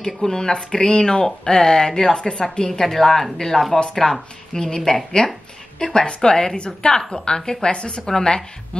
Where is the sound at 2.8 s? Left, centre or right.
Centre.